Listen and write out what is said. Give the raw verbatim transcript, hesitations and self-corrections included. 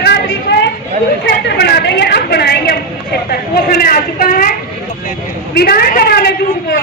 जगाधरी को कुरुक्षेत्र बना देंगे, अब बनाएंगे हम कुरुक्षेत्र। वो समय आ चुका है। विधानसभा में झूठ बोल।